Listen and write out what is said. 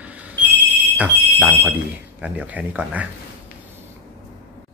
อ้าวดังพอดีงั้นเดี๋ยวแค่นี้ก่อนนะ